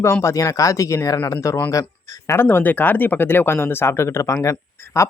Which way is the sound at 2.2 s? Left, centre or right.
Left.